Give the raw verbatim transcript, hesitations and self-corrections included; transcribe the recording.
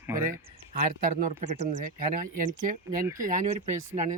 ഒരു ആയിരത്തി അറുന്നൂറ് റുപ്യ കിട്ടുന്നത്. കാരണം എനിക്ക് എനിക്ക് ഞാനൊരു പേഴ്സണാണ്.